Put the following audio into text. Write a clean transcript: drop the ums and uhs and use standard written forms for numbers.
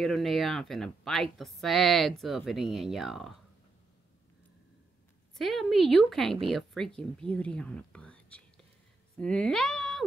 Middle nail, I'm finna bite the sides of it in, y'all. Tell me you can't be a freaking beauty on a budget. Now.